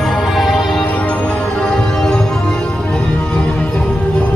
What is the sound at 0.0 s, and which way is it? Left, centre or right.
Music, centre.